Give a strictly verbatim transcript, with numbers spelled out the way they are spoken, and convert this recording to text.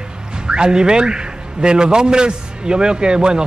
Al nivel de los hombres, yo veo que, bueno,